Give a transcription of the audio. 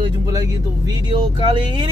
Jumpa lagi untuk video kali ini.